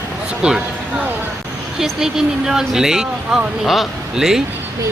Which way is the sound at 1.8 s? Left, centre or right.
Centre.